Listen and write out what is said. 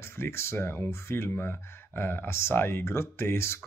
Netflix, un film assai grottesco.